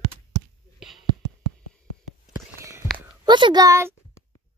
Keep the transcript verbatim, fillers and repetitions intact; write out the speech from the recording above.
What's up, guys?